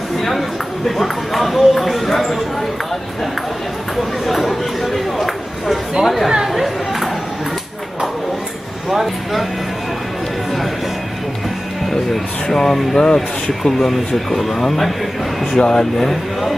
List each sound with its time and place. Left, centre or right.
0.2 s speech: centre
4.3 s speech: centre
6.5 s chatter: centre
8.9 s speech: centre
11.9 s speech: centre
15.5 s speech: centre